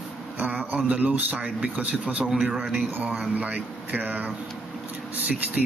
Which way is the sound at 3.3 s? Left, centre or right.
Right.